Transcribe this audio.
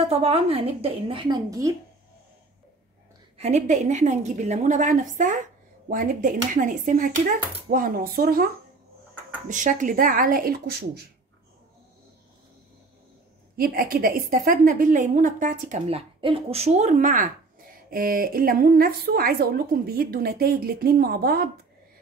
طبعا هنبدأ ان إحنا نجيب الليمونه بقى نفسها، وهنبدأ ان إحنا نقسمها كده وهنعصرها بالشكل ده على القشور. يبقى كده استفدنا بالليمونه بتاعتي كاملة، القشور مع الليمون نفسه. عايزه أقول لكم بيدوا نتائج الاتنين مع بعض.